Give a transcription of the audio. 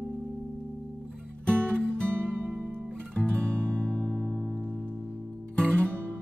(no speech)